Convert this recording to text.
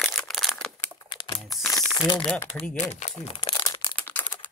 And it's sealed up pretty good, too.